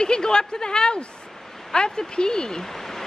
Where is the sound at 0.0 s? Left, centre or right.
Left.